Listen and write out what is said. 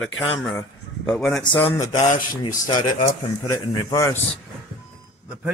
The camera, but when it's on the dash and you start it up and put it in reverse, the